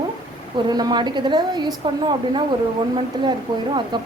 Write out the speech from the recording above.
ஒரு நம்ம அடிக்க தடவை யூஸ் பண்ணோம் அப்படின்னா ஒரு 1 மந்த்தில் அது போயிடும். அதுக்கப்புறம்.